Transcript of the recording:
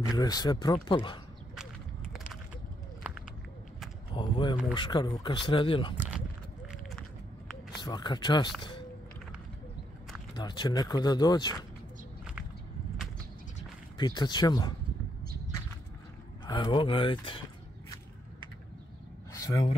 Bilo je sve propalo. Ovo je muška ruka sredila. Svaka čast. Da li će neko da dođe? Pitat ćemo. A evo, gledajte. Sve u